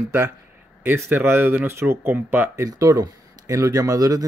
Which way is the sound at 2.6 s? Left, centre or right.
Right.